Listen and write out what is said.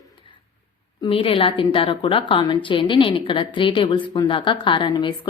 మీరు ఎలా తింటారో కూడా కామెంట్ చేయండి. నేను ఇక్కడ 3 టేబుల్ స్పూన్ దాకా కారాన్ని వేసుకున్నాను.